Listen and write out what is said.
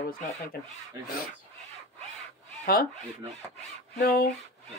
I was not thinking. Anything else? Huh? Anything else? No.